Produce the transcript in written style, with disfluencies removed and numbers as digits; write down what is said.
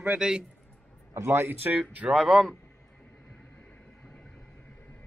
Ready? I'd like you to drive on.